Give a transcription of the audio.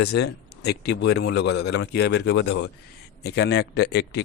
একটি বইয়ের মূল্য কত? তাহলে আমরা কীভাবে বের করবো? দেখো, এখানে একটি।